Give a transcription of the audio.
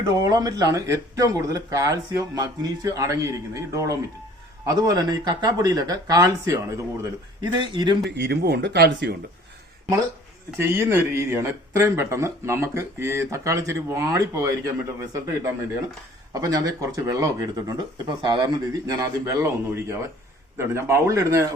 ഡോളോമിറ്റിലാണ് ഏറ്റവും കൂടുതൽ calcium magnesium അടങ്ങിയിരിക്കുന്നത്, ഈ ഡോളോമിറ്റ്. അതുപോലെ തന്നെ ഈ കക്കാപ്പൊടിയിലൊക്കെ കാൽസ്യമാണ് ഇത് കൂടുതലും. ഇത് ഇരുമ്പുമുണ്ട്, കാൽസ്യമുണ്ട്. നമ്മൾ ചെയ്യുന്ന ഒരു രീതിയാണ് എത്രയും പെട്ടെന്ന് നമുക്ക് ഈ തക്കാളി ചെടി വാടിപ്പോകാതിരിക്കാൻ വേണ്ടി റിസൾട്ട് കിട്ടാൻ വേണ്ടിയാണ്. അപ്പം ഞാൻ കുറച്ച് വെള്ളമൊക്കെ എടുത്തിട്ടുണ്ട്. ഇപ്പം സാധാരണ രീതി ഞാൻ ആദ്യം വെള്ളം ഒന്ന് ഒഴിക്കാവേ. ഇതാണ് ഞാൻ ബൗളിലിടുന്ന.